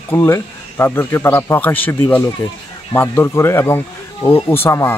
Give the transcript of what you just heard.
করলে তাদেরকে তারা প্রকাশ্যে দিবালোকে মারধর করে এবং ওসামা।